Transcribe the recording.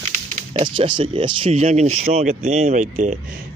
That's true young and strong at the end right there.